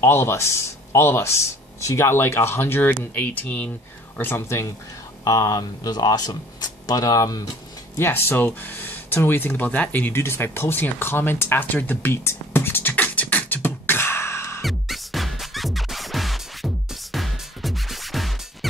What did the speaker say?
All of us. All of us. She got like 118 or something. It was awesome. But yeah, so tell me what you think about that. And you do this by posting a comment after the beat.